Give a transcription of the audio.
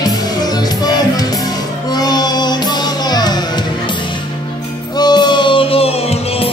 For this moment for all my life. Oh, Lord, Lord.